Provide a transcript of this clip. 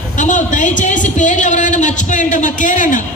అమ్మ దయచేసి పేర్లు ఎవరైనా మర్చిపోయి ఉంటే మా కేరన్న.